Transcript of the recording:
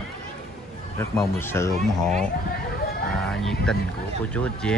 Rất mong được sự ủng hộ nhiệt tình của cô chú anh chị.